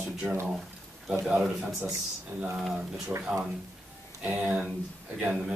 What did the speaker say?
Street Journal about the autodefensas in Michoacan. And again, the